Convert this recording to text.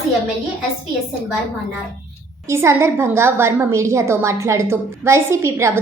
MLA SVSN Varma అన్నారు. ఈ సందర్భంగా వర్మ మీడియాతో మాట్లాడుతూ వైసీపీ ప్రభుత్వం.